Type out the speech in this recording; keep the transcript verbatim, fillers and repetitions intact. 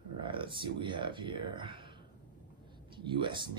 All right, let's see what we have here. U S.